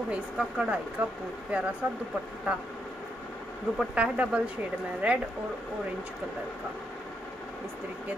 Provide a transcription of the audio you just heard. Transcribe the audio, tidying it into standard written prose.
है इसका कढ़ाई का बहुत प्यारा सा दुपट्टा। दुपट्टा है डबल शेड में, रेड और ऑरेंज कलर का, इस तरीके।